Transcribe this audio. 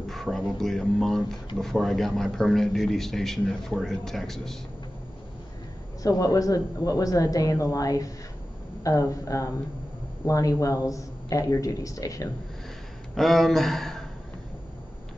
Probably a month before I got my permanent duty station at Fort Hood, Texas. So what was a day in the life of Lonnie Wells at your duty station?